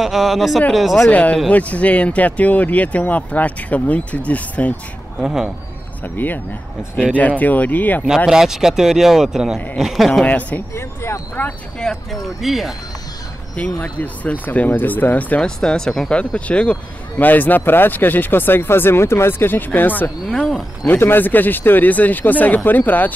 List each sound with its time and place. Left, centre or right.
0.0 s speech: centre
1.1 s speech: centre
5.2 s speech: centre
6.1 s speech: left
8.3 s speech: centre
10.2 s speech: centre
10.7 s speech: left
11.8 s speech: centre
12.4 s speech: centre
13.7 s speech: centre
20.2 s speech: centre
20.8 s speech: left